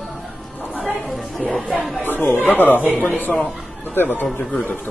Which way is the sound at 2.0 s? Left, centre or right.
Left.